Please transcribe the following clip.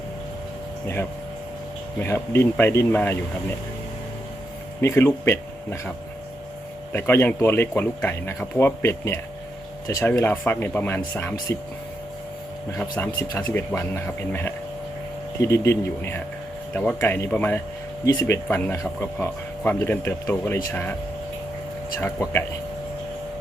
นี่ครับ นี่ครับ ดิ้นไปดิ้นมาอยู่ครับเนี่ย นี่คือลูกเป็ดนะครับ แต่ก็ยังตัวเล็กกว่าลูกไก่นะครับ เพราะว่าเป็ดเนี่ย จะใช้เวลาฟักเนี่ยประมาณ 30นะครับ30 31 วันนะครับเห็นไหมฮะ ที่ดิ้นดิ้นอยู่เนี่ยฮะแต่ว่าไก่นี้ประมาณ 21 วันนะครับ ก็เพราะความเจริญเติบโตก็เลยช้า ช้ากว่าไก่